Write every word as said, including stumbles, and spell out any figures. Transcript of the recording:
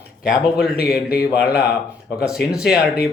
Capability ఏంటి, వాళ్ళ ఒక సిన్సియారిటీ.